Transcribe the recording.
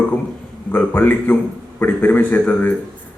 உங்கள் பள்ளிக்கும் இப்படி பெருமை சேர்த்தது.